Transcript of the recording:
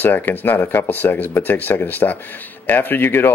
Seconds, not a couple seconds, but take a second to stop. After you get all